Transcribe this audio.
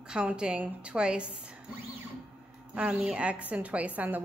counting twice on the X and twice on the